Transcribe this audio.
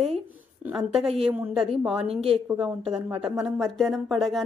అంతగా ఏముండదు, మార్నింగే ఎక్కువగా ఉంటుంది అనమాట. మనం మధ్యాహ్నం పడగానే.